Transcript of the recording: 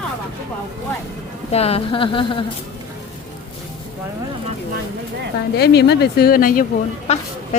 จ้า ไปเดี๋ยวไอ้หมีมันไปซื้ออันนั้นญี่ปุ่นปะไป